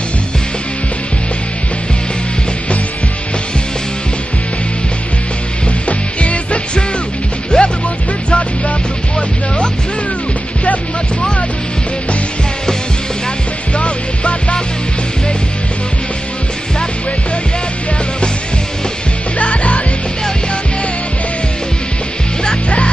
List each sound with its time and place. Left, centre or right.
5.9 s music: left
7.5 s music: left
8.3 s music: left
13.7 s music: left
19.3 s music: left